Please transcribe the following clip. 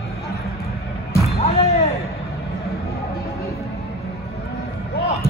Dale.